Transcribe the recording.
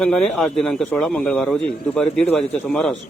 अनुषंगाने आज दिनांक 16 मंगळवार रोजी दुपारी 1:30 वाजेच्या सुमारास.